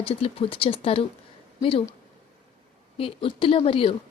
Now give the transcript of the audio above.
బాధ్యతలు పూర్తి చేస్తారు. మీరు మీ వృత్తిలో మరియు